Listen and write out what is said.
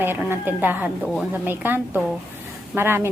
Mayroon ng tindahan doon sa may kanto. Marami.